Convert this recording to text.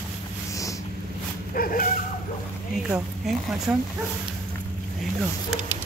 Here you go. Hey, want some? There you go.